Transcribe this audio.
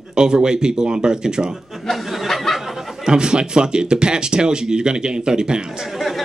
Overweight people on birth control. I'm like, fuck it. The patch tells you you're gonna gain 30 pounds.